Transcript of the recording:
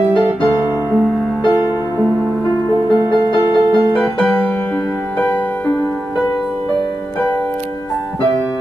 (no speech)